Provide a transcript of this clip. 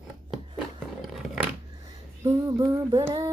Boom, boom, ba.